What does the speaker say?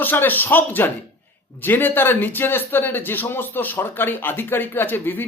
সারে সব জানে, জেনে তারা নিচের স্তরের যে সমস্ত সরকারি আধিকারিকরা আছে, বিভিন্ন।